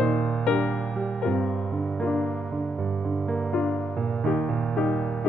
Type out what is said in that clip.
(no speech)